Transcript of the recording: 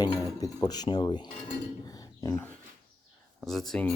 Підпоршньовий. Зацініть.